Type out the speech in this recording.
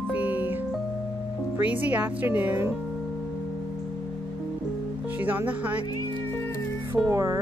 The breezy afternoon. She's on the hunt for